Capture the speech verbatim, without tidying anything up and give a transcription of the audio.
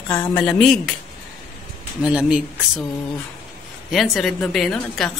Malamig. Malamig. So, ayan, si Red Noveno nagkaka